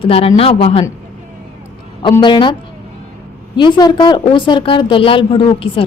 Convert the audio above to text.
मतदारांना आवाहन. अंबरनाथ ये सरकार ओ सरकार, दलाल भडवो की सरकार.